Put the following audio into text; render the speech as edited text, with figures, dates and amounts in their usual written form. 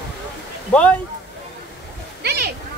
Voy. Dele.